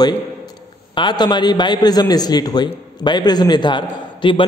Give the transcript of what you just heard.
હોય, આ તમારી બાયપ્રિઝમની સ્લીટ હોય, બાયપ્રિઝમની ધાર, તો એ.